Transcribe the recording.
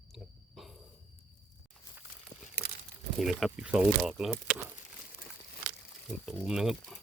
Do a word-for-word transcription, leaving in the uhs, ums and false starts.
นี่นะครับอีกสองดอกนะครับ ตูมนะครับ